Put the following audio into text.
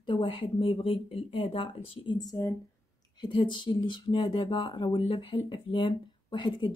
حتى واحد ما يبغي الأذى لشي إنسان، حيت هادشي اللي شفناه دابا راه ولا بحال الأفلام. واحد.